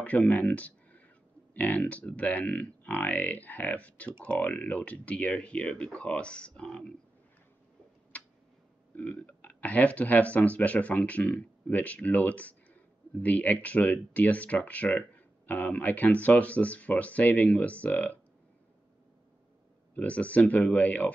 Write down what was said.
Document, and then I have to call loadDir here because I have to have some special function which loads the actual dir structure. I can solve this for saving with a simple way of